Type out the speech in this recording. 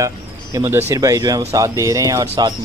ये मुदस्सिर भाई जो हैं वो साथ दे रहे हैं और साथ।